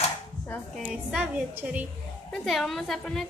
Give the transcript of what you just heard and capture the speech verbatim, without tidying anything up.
Ok, está bien, Cherry. No te vamos a poner.